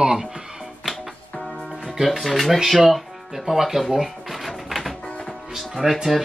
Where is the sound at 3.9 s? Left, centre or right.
Centre.